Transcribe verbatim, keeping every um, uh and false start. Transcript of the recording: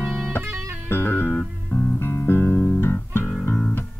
(no speech)